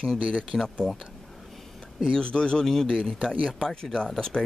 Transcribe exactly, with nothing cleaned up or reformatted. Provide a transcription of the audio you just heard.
Dele aqui na ponta. E os dois olhinhos dele, tá? E a parte da, das pernas.